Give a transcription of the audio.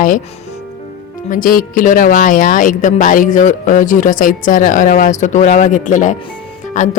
आहे. म्हणजे 1 किलो रवा आहे हा, एकदम बारीक जो झिरो साईजचा रवा असतो तो रवा घेतलेला आहे आणि तो.